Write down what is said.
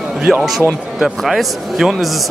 Wie auch schon der Preis. Hier unten ist es